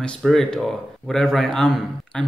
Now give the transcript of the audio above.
My spirit or whatever I am, I'm